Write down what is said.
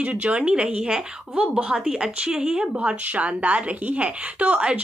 जो जर्नी रही है वो बहुत ही अच्छी रही है, बहुत शानदार रही है। तो।